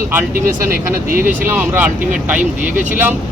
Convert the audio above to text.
আলটিমেশন এখানে দিয়ে গেছিলাম, আমরা আলটিমেট টাইম দিয়ে গেছিলাম।